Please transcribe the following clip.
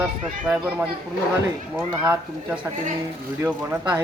Subscriber माझे पूर्ण झाले, म्हणून हा तुमच्यासाठी मी व्हिडिओ बनवत आहे.